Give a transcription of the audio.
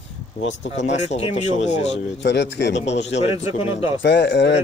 У вас только на слово перед ким то, что вы здесь живете. Перед ким? Надо было же делать Перед документы. законодавством. Перед